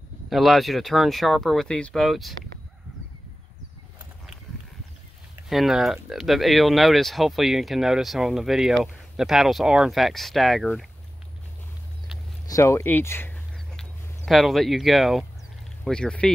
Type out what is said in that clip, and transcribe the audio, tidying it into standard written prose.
It allows you to turn sharper with these boats. And you'll notice, hopefully you can notice on the video, the paddles are in fact staggered. So each pedal that you go with your feet